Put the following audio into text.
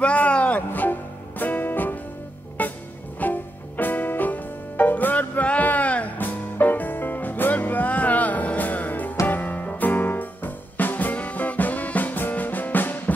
Goodbye. Goodbye. Goodbye.